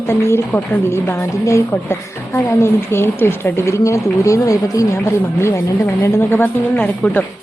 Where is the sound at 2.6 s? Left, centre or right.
Left.